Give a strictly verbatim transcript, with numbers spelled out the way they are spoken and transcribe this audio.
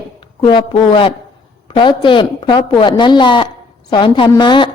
กลัวปวด เพราะเจ็บ เพราะปวดนั่นแหละ สอนธรรมะ